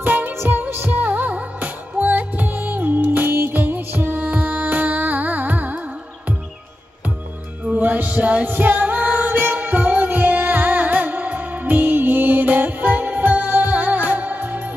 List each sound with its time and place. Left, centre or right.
0.0 s music: right
0.3 s music: right
7.7 s music: right